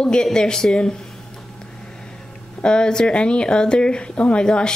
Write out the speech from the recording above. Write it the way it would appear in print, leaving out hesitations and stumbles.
We'll get there soon. Is there any other? Oh my gosh.